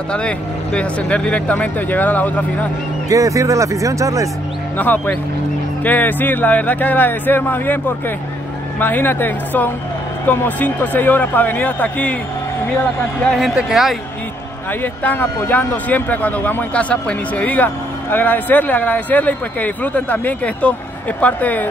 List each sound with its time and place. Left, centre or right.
0.7 s speech: centre
3.1 s speech: right
4.7 s speech: left
13.6 s speech: centre
14.8 s speech: left